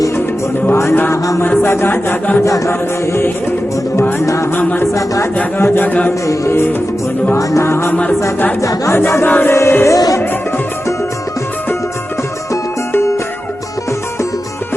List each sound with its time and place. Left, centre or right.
0.7 s music: left
1.1 s music: left
1.7 s a sound: left
2.4 s music: left
2.6 s music: left
4.5 s music: left
4.9 s music: left
5.5 s a sound: left
6.2 s music: left
8.6 s music: left
8.9 s music: left
9.2 s music: left
9.5 s music: left